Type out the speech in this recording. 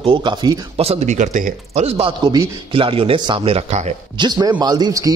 को काफी पसंद भी करते हैं और इस बात को भी खिलाड़ियों ने सामने रखा है, जिसमें मालदीव्स की।